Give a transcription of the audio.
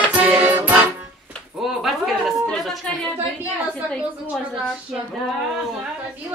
О, бацька у нас козочка. Утомилася козочка наша. Да.